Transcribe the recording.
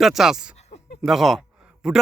চাষ দেখো। ভুট্টা।